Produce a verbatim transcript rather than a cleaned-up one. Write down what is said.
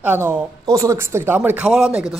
あのオーソドックスの時とあんまり変わらないけど。